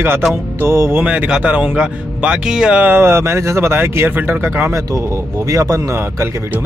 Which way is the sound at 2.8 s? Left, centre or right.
Right.